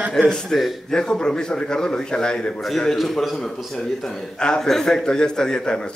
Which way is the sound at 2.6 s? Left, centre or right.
Centre.